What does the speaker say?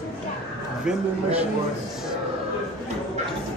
Vending machines.